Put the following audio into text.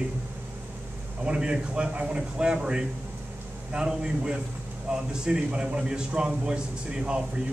I want to collaborate not only with the city, but I want to be a strong voice at City Hall for you.